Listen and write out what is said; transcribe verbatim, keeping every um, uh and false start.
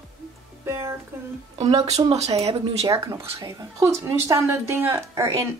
Werken. Omdat ik zondag zei, heb ik nu zerken opgeschreven. Goed, nu staan de dingen erin.